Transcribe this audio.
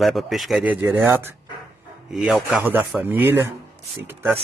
Vai pra pescaria direto. E é o carro da família. Tem que estar.